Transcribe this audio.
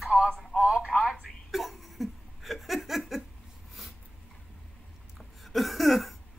Causing all kinds of evil.